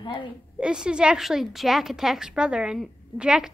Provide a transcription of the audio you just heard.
This is actually Jack Attack's brother, and Jack.